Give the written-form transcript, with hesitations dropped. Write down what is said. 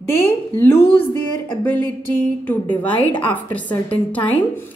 They lose their ability to divide after certain time.